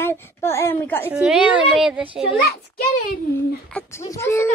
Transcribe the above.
But we got the TV really weird this so let's get in. We've also